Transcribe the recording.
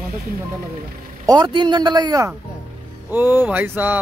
3 घंटा लगेगा। और 3 घंटा लगेगा? ओ भाई साहब।